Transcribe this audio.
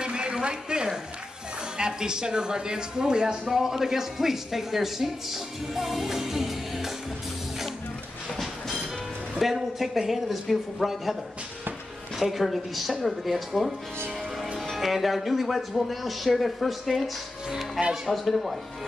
Made right there at the center of our dance floor. We ask that all other guests please take their seats. Ben will take the hand of his beautiful bride, Heather, take her to the center of the dance floor. And our newlyweds will now share their first dance as husband and wife.